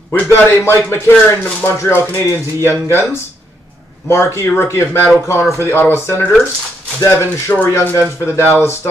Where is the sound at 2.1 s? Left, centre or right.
Left.